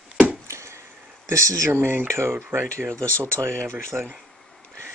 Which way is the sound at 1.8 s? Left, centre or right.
Right.